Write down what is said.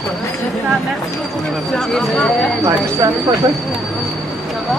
C'est ça, merci beaucoup, monsieur.